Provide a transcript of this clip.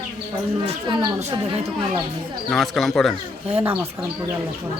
অন্য মানুষকে দেখাই তো কোনো লাভ নেই। নামাজ কালাম পড়েন? হ্যাঁ, নামাজ কালাম পড়ি, আল্লাহ পড়ে।